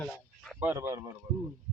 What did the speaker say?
बर बर बर बर.